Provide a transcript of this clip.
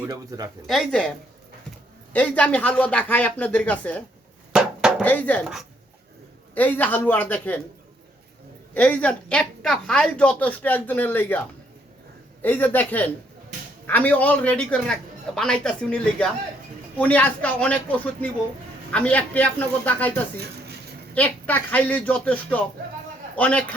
ওইটা বুঝতে রাখেন। এই যে আমি হালুয়া দেখাই আপনাদের কাছে। এই যে হালুয়া দেখেন, এই যে একটা ফাইল যথেষ্ট একজনের লেগা। এই যে দেখেন, আমি অল রেডি করে বানাইতাছি উনি লেগা। উনি আজকে অনেক ওষুধ নিব, আমি একটাই আপনাকে দেখাইতাছি। একটা খাইলে যথেষ্ট, অনেক।